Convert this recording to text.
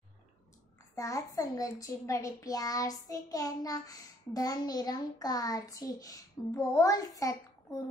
साध संगत जी, बड़े प्यार से कहना धन निरंकार जी। बोल सतगुरु।